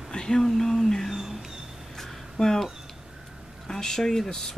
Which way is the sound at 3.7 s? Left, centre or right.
Centre.